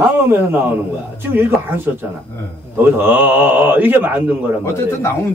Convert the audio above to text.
방음에서 나오는 거야. 지금 이거 안 썼잖아. 여기서 이게 만든 거란 말이야. 어쨌든 나오면.